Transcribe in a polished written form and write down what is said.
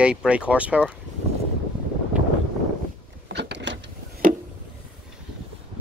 8 brake horsepower.